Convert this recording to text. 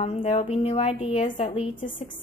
There will be new ideas that lead to success.